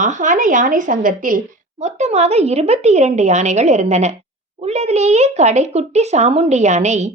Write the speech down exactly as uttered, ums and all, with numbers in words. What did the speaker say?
மாகாண யானை சங்கத்தில் மொத்தமாக இருபத்தி இரண்டு யானைகள் இருந்தன. உள்ளதிலேயே கடைக்குட்டி சாமுண்டி யானை.